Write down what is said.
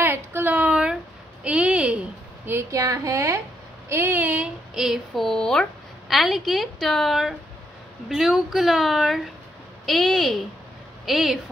Red colour, A. ये क्या है? A. A for alligator. Blue colour, A. A.